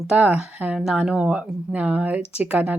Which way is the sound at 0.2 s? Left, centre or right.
Right.